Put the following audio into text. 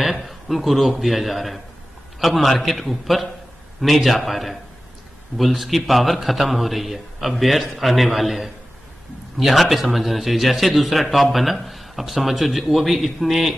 हैं उनको रोक दिया जा रहा है। अब मार्केट ऊपर नहीं जा पा रहा है, बुल्स की पावर खत्म हो रही है, अब बेयर्स आने वाले हैं। यहाँ पे समझ जाना चाहिए, जैसे दूसरा टॉप बना, अब समझो वो भी इतने